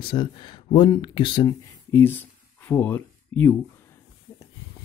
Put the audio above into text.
One question is for you.